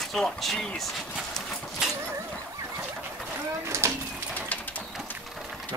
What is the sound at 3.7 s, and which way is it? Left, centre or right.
Speech, right.